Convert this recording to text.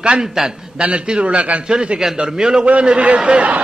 Cantan, dan el título de la canción y se quedan dormidos los hueones, fíjense.